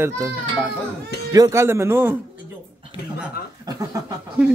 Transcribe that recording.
Peor caldo de menú.